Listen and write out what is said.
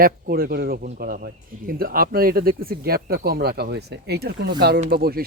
Gap করে করে রোপণ করা হয়, কিন্তু আপনার এটা দেখতেছি গ্যাপটা কম রাখা হয়েছে, এইটার কোনো কারণ বা বৈশিষ্ট্য?